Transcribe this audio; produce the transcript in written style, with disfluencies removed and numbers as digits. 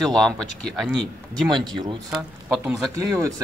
Лампочки, они демонтируются, потом заклеиваются.